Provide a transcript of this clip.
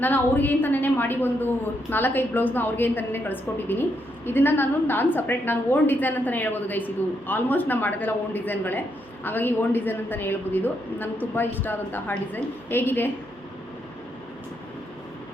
ನಾನು ಅವ್ರಿಗೆ ಅಂತಲೇ ಮಾಡಿ ಒಂದು ನಾಲ್ಕೈದು ಬ್ಲೌಸ್ನ ಅವ್ರಿಗೆ ಅಂತಲೇ ಕಳಿಸ್ಕೊಟ್ಟಿದ್ದೀನಿ. ಇದನ್ನು ನಾನು ಸಪ್ರೇಟ್, ನಾನು ಓನ್ ಡಿಸೈನ್ ಅಂತಲೇ ಹೇಳ್ಬೋದು ಗೈಸ್. ಇದು ಆಲ್ಮೋಸ್ಟ್ ನಾನು ಮಾಡೋದೆಲ್ಲ ಓನ್ ಡಿಸೈನ್ಗಳೇ. ಹಾಗಾಗಿ ಓನ್ ಡಿಸೈನ್ ಅಂತಲೇ ಹೇಳ್ಬೋದು. ಇದು ನನಗೆ ತುಂಬ ಇಷ್ಟ ಆದಂತಹ ಡಿಸೈನ್. ಹೇಗಿದೆ?